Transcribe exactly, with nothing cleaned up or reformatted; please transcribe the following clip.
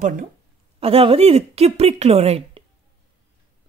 பண்ணும். அதாவது இது கியூப்ரிக் குளோரைடு.